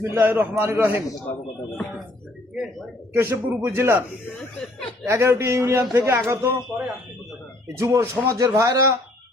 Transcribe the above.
বিসমিল্লাহির রহমানির রহিম। কেশবপুর উপজেলার 11টি ইউনিয়ন থেকে আগত যুব সমাজের ভাইরা,